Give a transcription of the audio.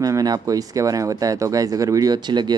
में मैंने आपको इसके बारे में बताया। तो गाइस अगर वीडियो अच्छी लगी।